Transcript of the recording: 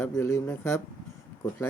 อย่าลืมนะครับ กดไล